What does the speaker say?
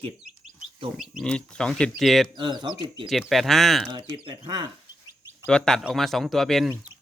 7จบ มี277 เออ277 785 เออ785 ตัวตัดออกมาสองตัวเป็น